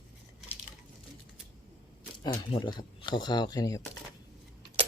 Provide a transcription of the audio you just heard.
หมดแล้วครับคร่าวๆแค่นี้ครับ